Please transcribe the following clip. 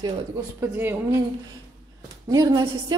Делать. Господи, у меня нервная система.